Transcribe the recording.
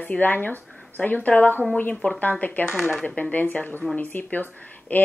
Y daños. O sea, hay un trabajo muy importante que hacen las dependencias, los municipios.